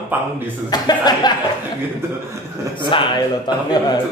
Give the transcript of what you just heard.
Gampang disalibnya gitu. Saya lo Tapi lucu.